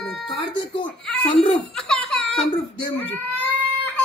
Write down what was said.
Car देखो, sunroof, sunroof दे मुझे।